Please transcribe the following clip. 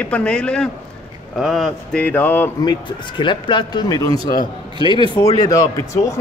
Paneele, die da mit Skelettplattel, mit unserer Klebefolie da bezogen.